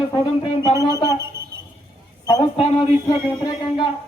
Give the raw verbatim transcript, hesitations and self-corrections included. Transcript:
స్వతంత్రం తర్వాత సంస్థానాధీశులకు వ్యతిరేకంగా.